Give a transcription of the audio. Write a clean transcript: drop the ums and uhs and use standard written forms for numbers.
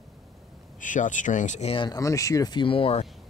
Shot strings, and I'm going to shoot a few more.